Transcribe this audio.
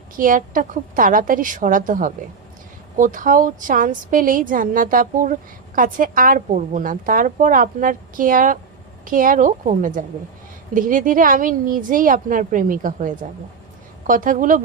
কেয়ারটা খুব তাড়াতাড়ি সরাতে হবে। কোথাও চান্স পেলেই জান্নাত আপুর কাছে আর পড়ব না। তারপর আপনার কেয়ারও কমে যাবে। ধীরে ধীরে আমি নিজেই আপনার প্রেমিকা হয়ে যাব। কথাগুলো।